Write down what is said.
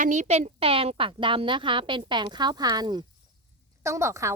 อันนี้เป็นแปลงปักดำนะคะ เป็นแปลงข้าวพันธุ์ ต้องบอกค่ะ